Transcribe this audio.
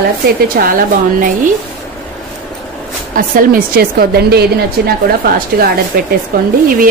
Colours అయితే చాలా బాగున్నాయి, అస్సలు మిస్ చేసుకోవద్దండి. ఏది నచ్చినా కూడా ఫాస్ట్గా ఆర్డర్ పెట్టేసుకోండి. ఇవి.